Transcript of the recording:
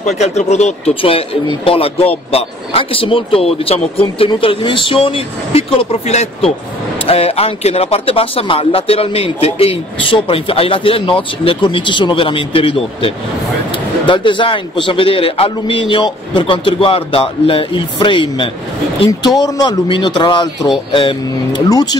Qualche altro prodotto, cioè un po' la gobba, anche se molto, diciamo, contenuta le dimensioni, piccolo profiletto anche nella parte bassa, ma lateralmente e sopra ai lati del notch le cornici sono veramente ridotte. Dal design possiamo vedere alluminio per quanto riguarda il frame intorno, alluminio tra l'altro lucido.